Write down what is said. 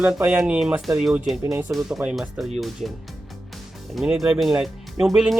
Pa yan ni Master Eugene. Pina-install to kay Master Eugene. Mini driving light. Yung bili.